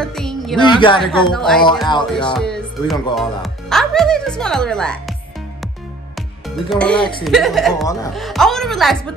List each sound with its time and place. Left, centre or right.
0.0 s music: centre
0.6 s speech: centre
1.0 s a woman's voice: centre
1.9 s speech: centre
2.3 s speech: centre
6.1 s music: centre
7.2 s a woman's voice: centre